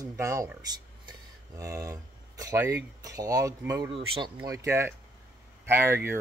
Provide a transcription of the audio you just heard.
Clog motor or something like that. Powergear